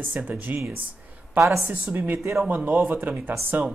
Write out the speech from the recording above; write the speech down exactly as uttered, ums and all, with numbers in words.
sessenta dias para se submeter a uma nova tramitação.